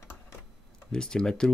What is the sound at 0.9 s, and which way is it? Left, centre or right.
Speech, centre.